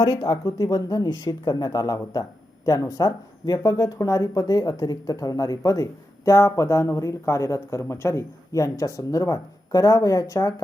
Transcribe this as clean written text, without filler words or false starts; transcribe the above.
आकृतिबंध निश्चित करण्यात आला होता. त्यानुसार व्यपगत होणारी पदे, अतिरिक्त ठरणारी पदे, त्या पदांवरील कार्यरत कर्मचारी यांच्या संदर्भात करावयाच्या.